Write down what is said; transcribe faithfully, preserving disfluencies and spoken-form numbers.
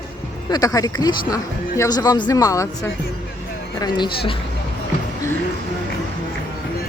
Ну, це Харі Крішна. Я вже вам знімала це раніше.